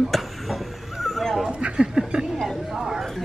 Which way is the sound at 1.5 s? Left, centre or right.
Right.